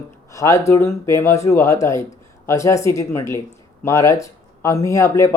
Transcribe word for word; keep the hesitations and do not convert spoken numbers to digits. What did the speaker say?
हात जोडून प्रेमाश्रू वाहत आहेत. अशा स्थितीत म्हटले, महाराज, आम्ही आपले.